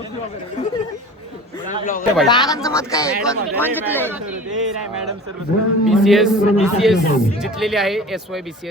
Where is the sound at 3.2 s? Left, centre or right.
Centre.